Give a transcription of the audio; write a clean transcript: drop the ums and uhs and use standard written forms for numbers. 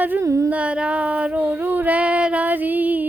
Rundara, roru, re, ra, ri.